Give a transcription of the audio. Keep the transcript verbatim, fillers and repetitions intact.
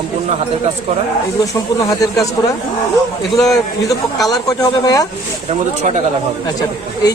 সম্পূর্ণ হাতের কাজ করা। এগুলো সম্পূর্ণ হাতের কাজ করা। এগুলো কালার কয়টা হবে ভাইয়া? এটার মধ্যে ছয়টা কালার হবে। আচ্ছা, এই।